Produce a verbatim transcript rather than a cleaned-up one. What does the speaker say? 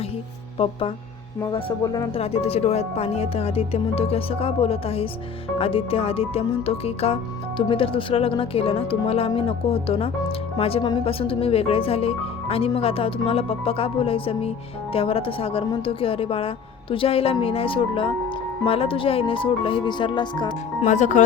नाही पप्पा. मग असं बोलल्यानंतर आदित्यच्या डोळ्यात पाणी येतं. आदित्य म्हणतो की असं का बोलत आहेस आदित्य? आदित्य म्हणतो की का, तुम्ही तर दुसरं लग्न केलं ना, तुम्हाला आम्ही नको होतो ना, माझ्या मम्मीपासून तुम्ही वेगळे झाले आणि मग आता तुम्हाला पप्पा का बोलायचं मी? त्यावर आता सागर म्हणतो की अरे बाळा, तुझ्या आईला मी नाही सोडलं, मला तुझ्या आईने सोडलं हे विसरलास का? माझं खळ.